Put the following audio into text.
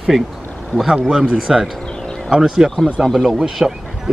Think will have worms inside? I want to see your comments down below. Which shop?